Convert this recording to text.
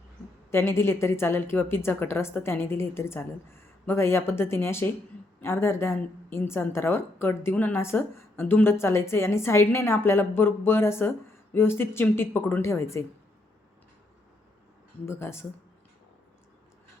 त्याने दिले तरी चालेल किंवा पिझ्झा कटर असतं त्याने दिले तरी चालेल. बघा, या पद्धतीने असे अर्धा अर्धा इंच अंतरावर कट देऊन आणि असं दुमडत चालायचं आहे आणि साईडने ना आपल्याला बरोबर असं व्यवस्थित चिमटीत पकडून ठेवायचं आहे. बघा असं.